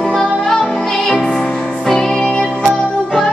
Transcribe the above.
Tomorrow needs. Sing it for the world.